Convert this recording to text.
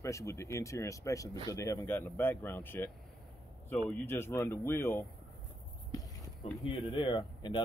Especially with the interior inspections, because they haven't gotten a background check. So you just run the wheel from here to there, and